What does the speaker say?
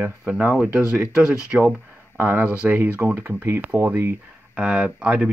For now, it does its job, and as I say, he's going to compete for the